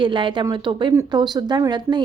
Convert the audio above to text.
गेला आहे, त्यामुळे तोसुद्धा मिळत नाही.